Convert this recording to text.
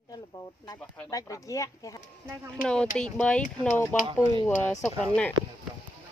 ទៅរបូតដាច់រយៈគេ ភ្នោទី3 ភ្នោរបស់ពូសុកវណ្ណៈ។